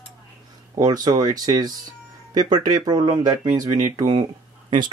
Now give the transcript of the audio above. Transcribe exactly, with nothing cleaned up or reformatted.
Also it says paper tray problem, that means we need to install.